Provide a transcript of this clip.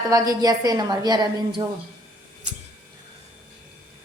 વાગી ગયા છે ને અમારા વ્યારાબેન જોવો.